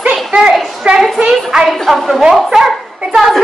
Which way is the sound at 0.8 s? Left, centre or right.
Right.